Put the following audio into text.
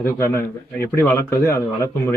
அதுக்கான எப்படி வளர்ப்பது, அது வளர்ப்பு முறை.